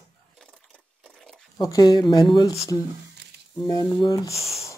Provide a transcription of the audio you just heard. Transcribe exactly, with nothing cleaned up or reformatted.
Okay, manuals, manuals.